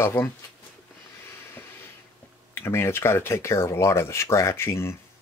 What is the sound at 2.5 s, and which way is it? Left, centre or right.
Speech, left.